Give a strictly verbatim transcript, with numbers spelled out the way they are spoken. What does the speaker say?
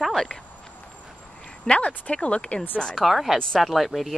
Metallic. Now let's take a look inside. This car has satellite radio.